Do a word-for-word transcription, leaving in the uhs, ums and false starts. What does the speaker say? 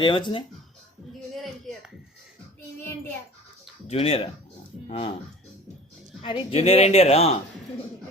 ఏమొచ్చింది? Junior N T R. T V N T R. Junior? అది. Junior NTR.